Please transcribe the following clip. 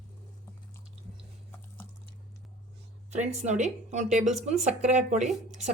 Friends ನೋಡಿ, 1 table spoon ಸಕ್ಕರೆ ಹಾಕ್ಕೊಳ್ಳಿ.